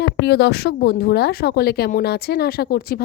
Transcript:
প্রিয় দর্শক বন্ধুরা, সকলে কেমন আছেন? আশা করছি।